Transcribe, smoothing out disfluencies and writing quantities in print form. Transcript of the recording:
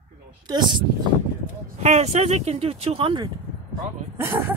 This, hey, it says it can do 200. Probably.